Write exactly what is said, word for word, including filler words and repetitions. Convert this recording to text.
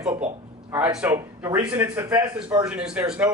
Football. All right, so the reason it's the fastest version is there's no